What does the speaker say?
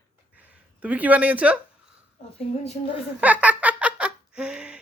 তুমি কি বানিয়েছো? পেঙ্গুইন সুন্দর হয়েছে।